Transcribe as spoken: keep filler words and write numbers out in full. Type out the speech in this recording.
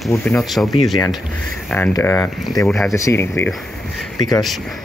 Would be not so busy and and uh, they would have the scenic view because.